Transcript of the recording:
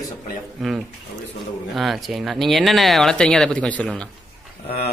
பாளையம். சொந்த ஊருங்க. சரிங்கண்ணா. நீங்கள் என்னென்ன வளர்த்துறீங்க அதை பற்றி கொஞ்சம் சொல்லுங்கண்ணா.